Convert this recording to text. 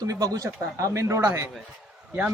तुम्ही बघू शकता, हा मेन रोड आहे. या.